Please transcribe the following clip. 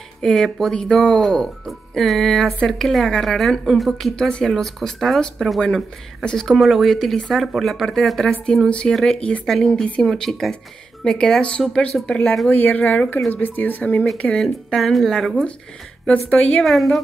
podido hacer que le agarraran un poquito hacia los costados, pero bueno, así es como lo voy a utilizar. Por la parte de atrás tiene un cierre y está lindísimo, chicas. Me queda súper, súper largo y es raro que los vestidos a mí me queden tan largos. Lo estoy llevando.